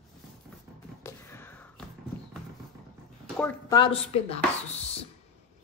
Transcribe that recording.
Cortar os pedaços.